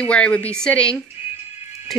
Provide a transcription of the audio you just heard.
Where I would be sitting to